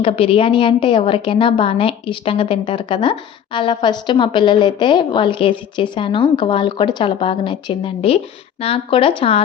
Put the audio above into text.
ఇంకా బిర్యానీ అంటే ఎవరికైనా బాగానే ఇష్టంగా తింటారు కదా. అలా ఫస్ట్ మా పిల్లలైతే వాళ్ళకి వేసి ఇచ్చేసాను. ఇంకా వాళ్ళకి కూడా చాలా బాగా నచ్చిందండి. నాకు కూడా చాలా.